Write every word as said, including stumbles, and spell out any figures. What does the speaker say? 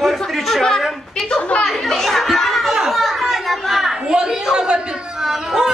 Встречаем. Петуха. Петуха. Огненного петуха.